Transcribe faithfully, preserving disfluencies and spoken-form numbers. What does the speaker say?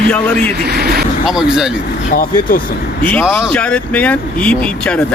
Dünyaları yedik. Ama güzel yedik. Afiyet olsun. Sağ ol. Yiyip inkar etmeyen, yiyip inkar eder.